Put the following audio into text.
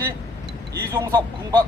이종석.